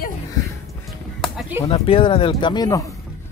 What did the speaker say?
Aquí. Una piedra en el camino.